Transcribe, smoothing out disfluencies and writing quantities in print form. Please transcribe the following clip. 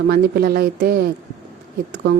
మంది పిల్లలు అయితే ఎత్తుకొని.